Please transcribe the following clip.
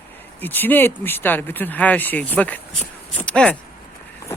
İçine etmişler bütün her şeyi. Bakın. Evet.